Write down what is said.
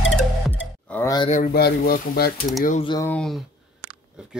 All right, everybody, welcome back to the Ozone. Let's get